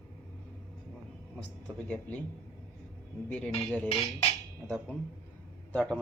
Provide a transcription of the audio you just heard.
मस्तपैकी आपली बिर्याणी झालेली आहे. आता आपण ताटामध्ये.